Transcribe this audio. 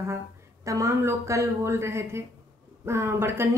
तमाम लोग कल बोल रहे थे। बड़कन्नी।